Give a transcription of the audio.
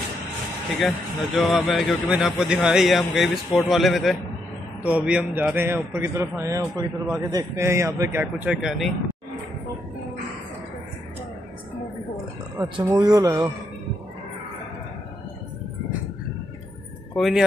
ठीक है। जो मैं क्योंकि मैंने आपको दिखाया ही है, हम गए भी स्पोर्ट वाले में थे, तो अभी हम जा रहे हैं ऊपर की तरफ आए हैं, ऊपर की तरफ आके देखते हैं यहाँ पे क्या कुछ है क्या नहीं। अच्छा मूवी हॉल है वो, कोई नहीं।